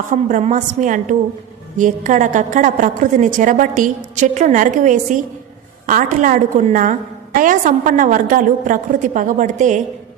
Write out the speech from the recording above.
అహం బ్రహ్మాస్మి అంటూ ఎక్కడికక్కడ ప్రకృతిని చెరబట్టి చెట్లు నరికివేసి ఆటలాడుకున్న నయా సంపన్న వర్గాలు ప్రకృతి పగబడితే.